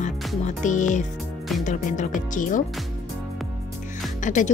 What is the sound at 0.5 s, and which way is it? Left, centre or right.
Speech, left.